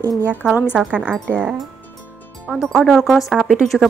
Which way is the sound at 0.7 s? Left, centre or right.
Right.